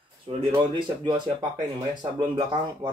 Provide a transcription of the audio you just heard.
Sudah di laundry, siap jual siap pakai ini mah ya. Sablon belakang.